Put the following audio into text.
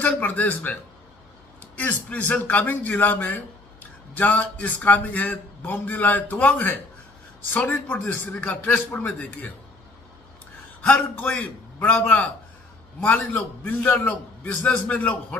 अरुणाचल प्रदेश में स्पेशल कामेंग जिला में जहां इस कामिंग है, बोमदिला है, तवांग है, सोनितपुर डिस्ट्रिक्ट का तेजपुर में देखिए, हर कोई बड़ा बड़ा मालिक लोग, बिल्डर लोग, बिजनेसमैन लोग।